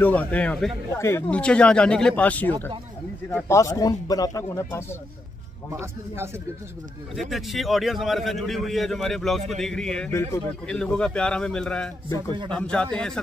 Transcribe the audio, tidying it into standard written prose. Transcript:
लोग आते हैं यहाँ पे। ओके, नीचे जहाँ जाने के लिए पास चाहिए होता है। पास कौन बनाता, कौन है पास? इतनी अच्छी ऑडियंस हमारे साथ जुड़ी हुई है जो हमारे ब्लॉग्स को देख रही है। बिल्कुल बिल्कुल। इन लोगों का प्यार हमें मिल रहा है। बिल्कुल। हम चाहते हैं।